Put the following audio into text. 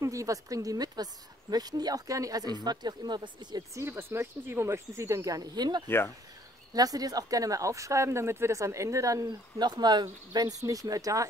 Die, was bringen die mit, was möchten die auch gerne? Also ich frage die auch immer, was ist ihr Ziel, was möchten sie, wo möchten sie denn gerne hin? Ja. Lasse dir das auch gerne mal aufschreiben, damit wir das am Ende dann nochmal, wenn es nicht mehr da